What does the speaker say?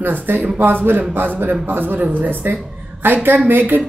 వస్తే impossible, impossible, impossible వదిలేస్తే I can make it.